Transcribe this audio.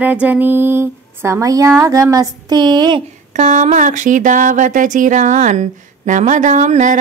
रजनी समयागमस्ते कामाक्षि धावत चिरान् नमदां।